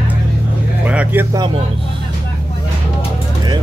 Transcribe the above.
Pues aquí estamos.